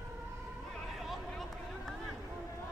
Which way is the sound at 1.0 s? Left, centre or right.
Centre.